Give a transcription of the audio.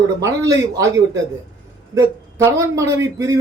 மனநிலை ஆகிவிட்டது. இந்த கணவன் மனைவி பிரிவு.